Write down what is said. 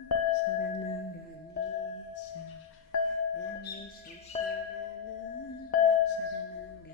Sharanam Ganesha, Ganesha Sharanam, Sharanam.